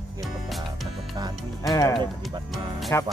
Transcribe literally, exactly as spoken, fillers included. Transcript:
เกี่ยวกับปรากฏการณ์ที่เราได้ปฏิบัติมา ครับ